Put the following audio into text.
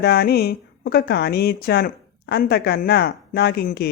అని ఒక కాని ఇచ్చాను. అంతకన్నా నాకింకే.